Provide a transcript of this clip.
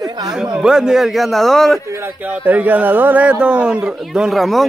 Bueno, y el ganador es don Ramón.